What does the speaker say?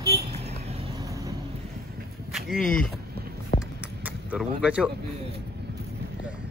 Ih, terbuka, Cok.